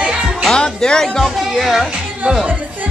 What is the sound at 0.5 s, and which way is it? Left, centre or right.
Speech, centre.